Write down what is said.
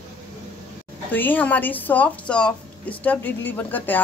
तो ये हमारी soft soft stuffed idli बनकर तैयार।